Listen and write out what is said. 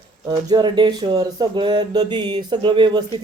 जरंडेश्वर सगळं नदी सगळं व्यवस्थित.